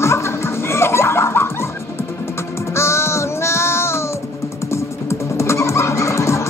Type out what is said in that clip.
Oh no!